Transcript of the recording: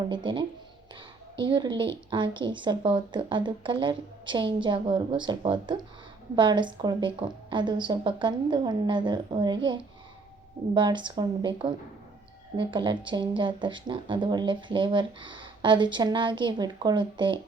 ಕೊಂಡಿದ್ದೇನೆ. ಈರುಳ್ಳಿ ಹಾಕಿ ಸ್ವಲ್ಪ ಹೊತ್ತು ಅದು ಕಲರ್ ಚೇಂಜ್ ಆಗೋವರೆಗೂ ಸ್ವಲ್ಪ ಹೊತ್ತು ಬಾಡಿಸ್ಕೊಳ್ಬೇಕು. ಅದು ಸ್ವಲ್ಪ ಕಂದು ಬಣ್ಣದವರೆಗೆ ಬಾಡಿಸ್ಕೊಳ್ಬೇಕು. ಅದು ಕಲರ್ ಚೇಂಜ್ ಆದ ತಕ್ಷಣ ಅದು ಒಳ್ಳೆ ಫ್ಲೇವರ್ ಅದು ಚೆನ್ನಾಗಿ ಬಿಟ್ಕೊಳ್ಳುತ್ತೆ.